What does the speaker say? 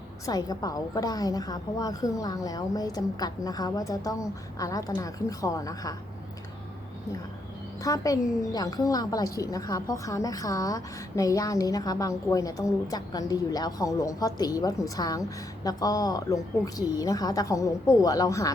ใส่กระเป๋าก็ได้นะคะ เพราะว่าเครื่องรางแล้วไม่จำกัดนะคะ ว่าจะต้องอาราธนาขึ้นคอนะคะ เนี่ยค่ะถ้าเป็นอย่างเครื่องรางประหลัดขิกนะคะพ่อค้าแม่ค้าในย่านนี้นะคะ บางกรวยเนี่ยต้องรู้จักกันดีอยู่แล้วของหลวงพ่อตีวัดหูช้าง แล้วก็หลวงปู่ขีนะคะ แต่ของหลวงปู่เราหา